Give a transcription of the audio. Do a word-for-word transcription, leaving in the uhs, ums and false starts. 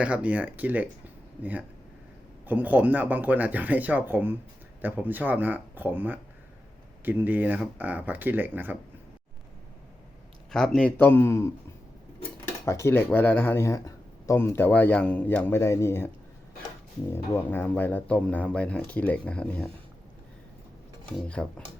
นะครับนี่ฮะขี้เหล็กนี่ฮะ ขมๆนะบางคนอาจจะไม่ชอบขม แต่ผมชอบนะฮะขมฮะ กินดีนะครับอ่าผักขี้เหล็กนะครับ ครับนี่ต้ม ผักขี้เหล็กไว้แล้วนะฮะนี่ฮะต้มแต่ว่ายังยังไม่ได้นี่ฮะ นี่ลวกน้ำไว้แล้วต้มน้ำไว้นะฮะขี้เหล็กนะฮะนี่ฮะ นี่ครับ